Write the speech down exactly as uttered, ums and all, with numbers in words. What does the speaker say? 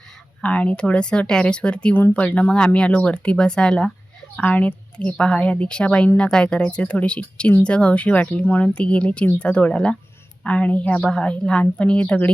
आणि थोडंसं टॅरेसवरती ऊन पडलं, मग आम्ही आलो वरती बसायला. आणि हे पहा, ह्या दीक्षाबाईंना काय करायचं, थोडीशी चिंच खाऊशी वाटली म्हणून ती गेली चिंचा तोडायला. आणि ह्या पहा, लहानपणी हे दगडी.